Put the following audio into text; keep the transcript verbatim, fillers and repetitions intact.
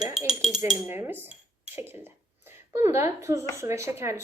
İlk izlenimlerimiz bu şekilde. Bunu da tuzlu su ve şekerli